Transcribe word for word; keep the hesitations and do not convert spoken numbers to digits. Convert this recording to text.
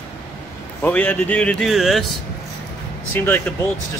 What we had to do to do this, seemed like the bolts just